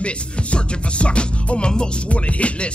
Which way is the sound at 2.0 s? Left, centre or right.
Left.